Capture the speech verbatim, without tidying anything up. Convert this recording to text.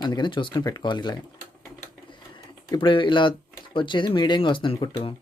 అందుకని చూసుకుని పెట్టుకోవాలి ఇలా. ఇప్పుడు ఇలా వచ్చేది మీడియంగా వస్తుంది కుట్టు.